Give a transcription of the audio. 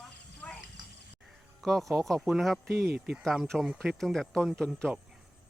ก็ขอขอบคุณนะครับที่ติดตามชมคลิปตั้งแต่ต้นจนจบ